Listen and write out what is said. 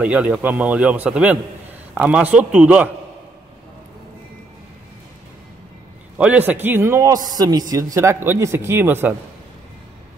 Aí, ali, ó, com a mão ali, ó, moçada, tá vendo? Amassou tudo, ó. Olha isso aqui, nossa, Messias, será que... Olha isso aqui, moçada.